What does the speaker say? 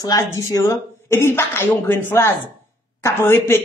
Fraz diferan, epi li pa ka yon grenn fraz k ap repete.